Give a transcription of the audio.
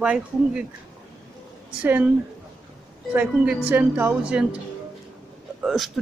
210.000.